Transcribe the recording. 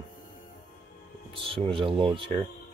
As soon as it loads here.